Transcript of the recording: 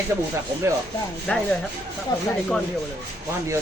สบู่สระผมด้วยเหรอ ได้เลยครับผมได้ในก้อนเดียวเลย ก้อนเดียว